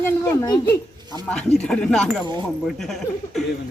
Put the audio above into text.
அம்மா அஞ்சிட்டு நாங்கள் போவோம் போயிட்டு.